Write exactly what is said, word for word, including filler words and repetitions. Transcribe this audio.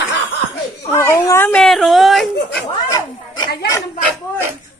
Oo nga, meron. Wow! Ayan, ang baboy.